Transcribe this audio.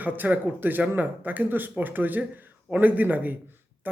হাতছাড়া করতে চান না, তা কিন্তু স্পষ্ট হয়েছে অনেক দিন আগেই।